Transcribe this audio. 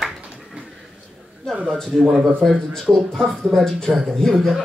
Now we'd like to do one of our favourites. It's called Puff the Magic Dragon. Here we go.